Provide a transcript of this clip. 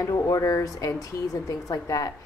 Candle orders and teas and things like that.